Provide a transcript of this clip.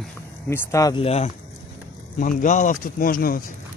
Места для мангалов тут можно вот.